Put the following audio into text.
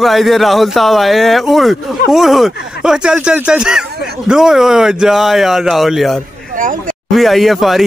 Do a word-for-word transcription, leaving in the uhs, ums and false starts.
Guys ये राहुल साहब आए हैं। ओए ओए ओए चल चल चल दो ओए जा यार राहुल यार। भी आई है फारी।